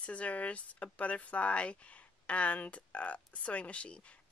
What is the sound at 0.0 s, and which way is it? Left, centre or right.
Speech, left.